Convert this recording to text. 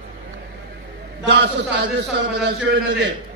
دا څه سازش سره بدل شوی نه دی.